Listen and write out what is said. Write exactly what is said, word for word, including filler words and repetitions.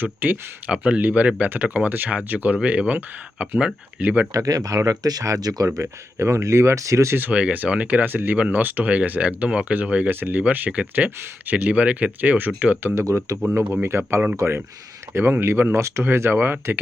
ওষুধটি আপনার লিভারের ব্যথাটা কমাতে সাহায্য করবে এবং আপনার লিভারটাকে ভালো রাখতে সাহায্য করবে। এবং লিভার সিরোসিস হয়ে গেছে, অনেকের আছে লিভার নষ্ট হয়ে গেছে, একদম অকেজো হয়ে গেছে লিভার, সেক্ষেত্রে সেই লিভারের ক্ষেত্রে ওষুধটি অত্যন্ত গুরুত্বপূর্ণ ভূমিকা পালন করে এবং লিভার নষ্ট হয়ে যাওয়া থেকে।